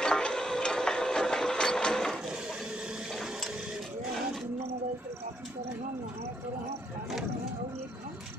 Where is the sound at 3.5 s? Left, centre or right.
Centre.